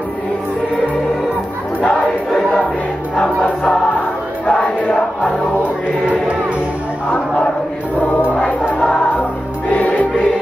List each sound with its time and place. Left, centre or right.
4.5 s music: left
5.6 s music: right
9.7 s music: left